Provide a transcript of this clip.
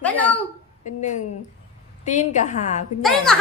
เป็นหนึ่ง เป็นหนึ่ง ตีนกับหาคุณยาย ตีนกับ